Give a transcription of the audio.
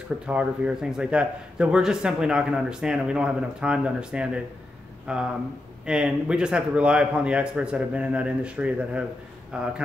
Cryptography or things like that, that we're just simply not going to understand, and we don't have enough time to understand it. And we just have to rely upon the experts that have been in that industry that have kind